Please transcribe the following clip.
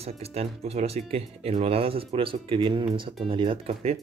Que están pues ahora sí que enlodadas, es por eso que vienen en esa tonalidad café.